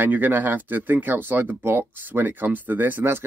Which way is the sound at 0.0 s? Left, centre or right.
Right.